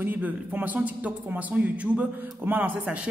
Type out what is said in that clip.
Formation TikTok, formation YouTube, comment lancer sa chaîne.